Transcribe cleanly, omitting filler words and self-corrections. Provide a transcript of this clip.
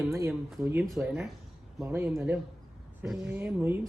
มนะเอ็มหนูยิ้มสวยนะ บอกนะเอ็มหน่อยเร็วเอ็มหนูยิ้ม